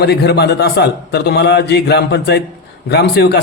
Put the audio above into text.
घर बांधत असाल तर तुम्हाला जे ग्रामपंचायत ग्रामसेवक.